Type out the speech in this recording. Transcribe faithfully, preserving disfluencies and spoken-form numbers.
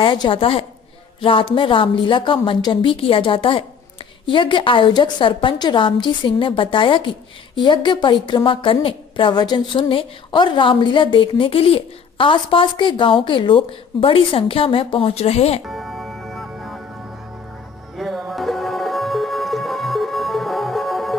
जाता है। रात में रामलीला का मंचन भी किया जाता है। यज्ञ आयोजक सरपंच रामजी सिंह ने बताया कि यज्ञ परिक्रमा करने, प्रवचन सुनने और रामलीला देखने के लिए आसपास के गांव के लोग बड़ी संख्या में पहुंच रहे हैं।